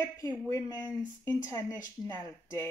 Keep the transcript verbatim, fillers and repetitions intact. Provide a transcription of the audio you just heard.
Happy Women's International Day.